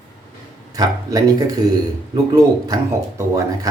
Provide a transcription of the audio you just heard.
ครับและนี่ก็คือลูกๆทั้ง 6 ตัวนะครับ